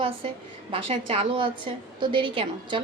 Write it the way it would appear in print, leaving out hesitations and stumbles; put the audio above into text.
আছে, বাসায় চালও আছে, তো দেরি কেন, চলো।